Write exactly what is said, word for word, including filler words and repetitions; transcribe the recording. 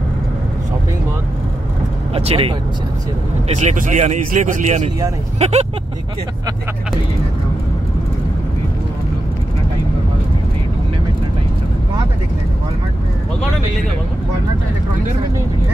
Shopping बहुत अच्छी रही, अच्छी अच्छी रही, इसलिए कुछ लिया नहीं, इसलिए कुछ लिया नहीं लिया नहीं देख के देख के वो हम लोग इतना टाइम बर्बाद करते हैं ढूंढने में, इतना टाइम सब वहाँ पे देख लेगा वॉलमार्ट में। वॉलमार्ट में मिलेगा, वॉलमार्ट वॉलमार्ट में इलेक्ट्रॉनिक्स।